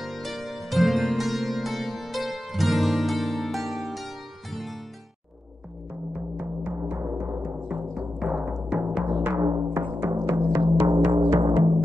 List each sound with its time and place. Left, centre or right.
0.0 s music: centre
6.1 s music: right
7.6 s timpani: right
8.3 s music: centre
9.0 s music: right
10.5 s music: right
11.2 s music: right